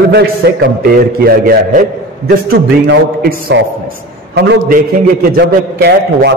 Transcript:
Velvet से compare किया गया है just to bring out its softness. हम लोग देखेंगे कि जब एक कैट।